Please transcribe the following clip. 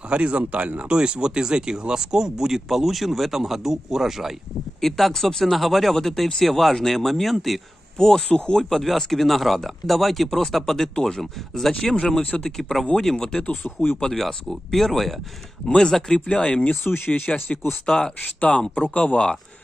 Горизонтально. То есть вот из этих глазков будет получен в этом году урожай. Итак, собственно говоря, вот это и все важные моменты по сухой подвязке винограда. Давайте просто подытожим. Зачем же мы все-таки проводим вот эту сухую подвязку? Первое. Мы закрепляем несущие части куста, штамб, рукава.